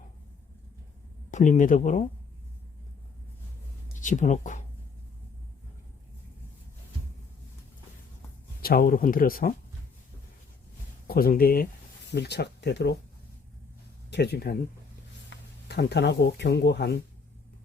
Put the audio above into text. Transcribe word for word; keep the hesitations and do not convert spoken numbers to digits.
풀림 매듭으로 집어넣고 좌우로 흔들어서 고정대에 밀착되도록 해주면 탄탄하고 견고한.